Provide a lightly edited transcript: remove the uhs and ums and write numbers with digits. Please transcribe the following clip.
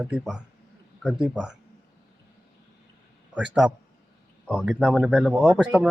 Konti pa. Konti pa. O, stop. O, gitna manibela mo. O, stop na.